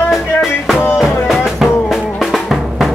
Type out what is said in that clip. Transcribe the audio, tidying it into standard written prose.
Que mi corazón.